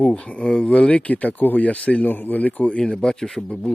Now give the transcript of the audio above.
Був великий, такого я сильно великого і не бачив, щоб був.